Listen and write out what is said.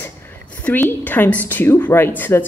3 times 2, right? So that's